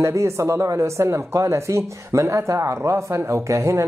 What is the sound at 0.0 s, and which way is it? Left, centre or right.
Speech, right.